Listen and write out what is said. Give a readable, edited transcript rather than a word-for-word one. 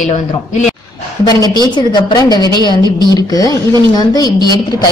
வந்துடும் இல்லையா? இப்போ நீங்கள் தேய்ச்சதுக்கு அப்புறம் இந்த விதையை வந்து இப்படி இருக்கு. இதை நீங்கள் வந்து இப்படி எடுத்துட்டு